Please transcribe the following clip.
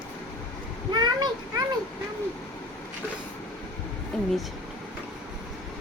না, আমি আমি আমি।